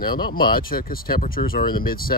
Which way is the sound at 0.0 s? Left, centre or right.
Left.